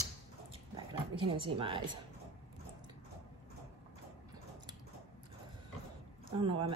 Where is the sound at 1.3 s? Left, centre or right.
Centre.